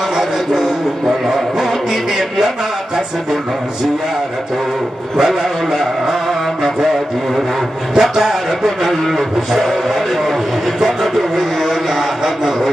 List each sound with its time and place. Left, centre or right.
1.2 s music: centre
5.1 s a sound: centre
7.9 s music: centre